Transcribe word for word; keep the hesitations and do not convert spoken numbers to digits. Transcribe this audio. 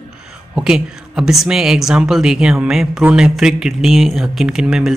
Okay, अब इसमें example देखें हमें प्रोनेफ्रिक किडनी किन किन में मिलती।